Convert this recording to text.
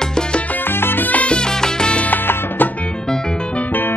(no speech)